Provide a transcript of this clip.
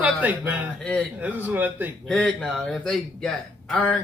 I think, man. Heck this is what I think, man. Heck no. If they got Iron